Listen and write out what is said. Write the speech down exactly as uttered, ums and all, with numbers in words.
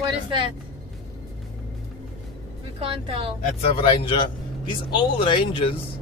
What is that? We can't tell. That's a Ranger. These old Rangers.